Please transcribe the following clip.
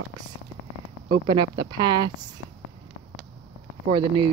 Open up the paths for the new